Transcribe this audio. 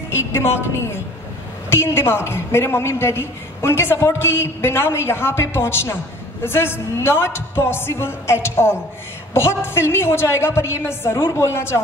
एक दिमाग नहीं है, तीन दिमाग है। मेरे मम्मी डैडी, उनके सपोर्ट की बिना मैं यहाँ पे पहुँचना, this is not possible at all. बहुत फिल्मी हो जाएगा, पर ये मैं ज़रूर बोलना चाहूँ।